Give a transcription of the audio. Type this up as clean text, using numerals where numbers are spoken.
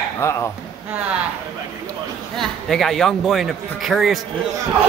Uh-oh. They got young boy in a precarious.